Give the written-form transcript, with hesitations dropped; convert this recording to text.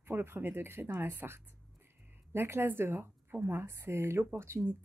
Pour le premier degré dans la Sarthe. La classe dehors, pour moi, c'est l'opportunité.